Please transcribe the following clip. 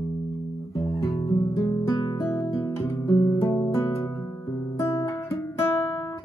(no speech)